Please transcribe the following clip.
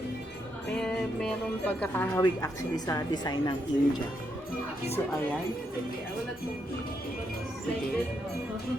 Meron pagkakahawig actually sa design ng India. So, ayan. Sige.